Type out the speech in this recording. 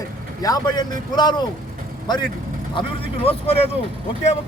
58 కులాలు మరి అభివృద్ధికి నోచుకోలేదు. ఒకే.